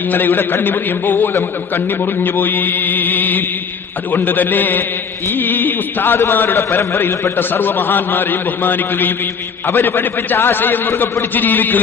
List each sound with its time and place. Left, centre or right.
0.1 s mantra: left
6.1 s a man's voice: left
7.3 s a man's voice: left
9.7 s a man's voice: left
11.3 s mantra: left